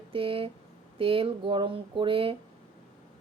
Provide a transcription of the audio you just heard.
তেল গরম করে।